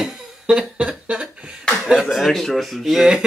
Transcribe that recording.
As an extra or some shit.